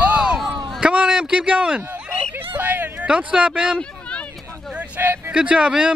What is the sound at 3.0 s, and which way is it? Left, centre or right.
Speech, right.